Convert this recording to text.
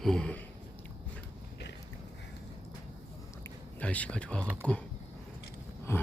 날씨가 좋아갖고.